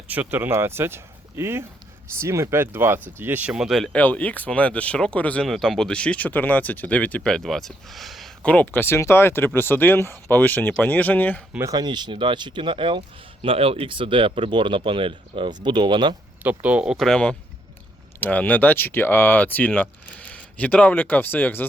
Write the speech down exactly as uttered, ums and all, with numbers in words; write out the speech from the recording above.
чотирнадцять і сім і п'ять двадцять. Є ще модель L X, вона йде з широкою резиною, там буде шість чотирнадцять і дев'ять і п'ять двадцять. Коробка Сінтай три плюс один, повишені, поніжені, механічні датчики на L. На L X іде приборна панель е, вбудована, тобто окремо. Е, Не датчики, а цільна. Гідравліка, все як зазвичай.